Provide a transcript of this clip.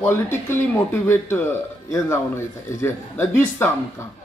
Politically motivate हें जावन वयता हेजेर दिसता आमकां.